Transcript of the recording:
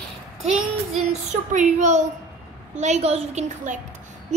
Things in superhero Legos we can collect.